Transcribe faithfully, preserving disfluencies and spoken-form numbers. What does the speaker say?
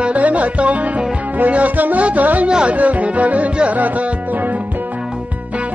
ላይ መጣው ምን ያስቀምጠኛል ባልንጀራ ታጣው።